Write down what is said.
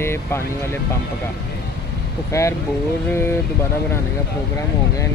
पानी वाले पंप का। तो खैर बोर दोबारा बनाने का प्रोग्राम हो गया।